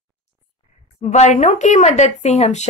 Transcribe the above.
वर्णों की मदद से हम।